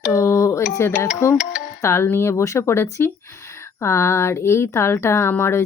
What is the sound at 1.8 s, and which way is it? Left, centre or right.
Speech, left.